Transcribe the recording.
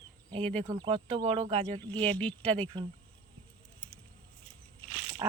এই যে দেখুন কত বড় গাজর গিয়ে বিটটা দেখুন।